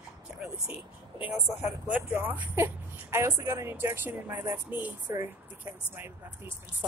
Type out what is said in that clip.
Can't really see. But I also had a blood draw. I also got an injection in my left knee because my left knee's been